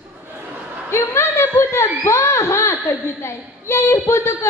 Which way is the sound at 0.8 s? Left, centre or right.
Left.